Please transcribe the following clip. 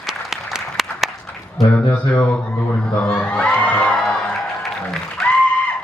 네, 안녕하세요. 강동원입니다. 반갑습니다. 네.